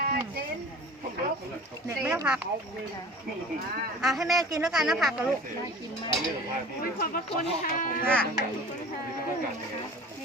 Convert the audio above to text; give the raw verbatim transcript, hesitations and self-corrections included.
เด็กแม่ผัก อ่ะให้แม่กินแล้วกันนะผักกับลูก ขอบพระคุณค่ะ ค่ะ